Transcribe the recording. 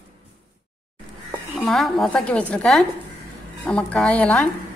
நம்ம வதக்கி வச்சுருக்க நம்ம காயெல்லாம்.